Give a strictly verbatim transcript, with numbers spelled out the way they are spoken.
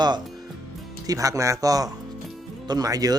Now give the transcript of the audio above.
ที่พักนะก็ ต้นไม้เยอะ